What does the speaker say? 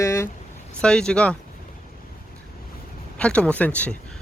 사이즈가 8.5cm.